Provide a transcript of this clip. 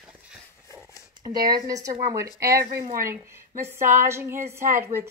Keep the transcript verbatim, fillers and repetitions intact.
And there's Mister Wormwood every morning massaging his head with